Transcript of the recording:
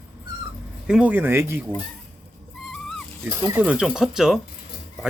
행복이는 애기고, 이 똥꾸는 좀 컸죠.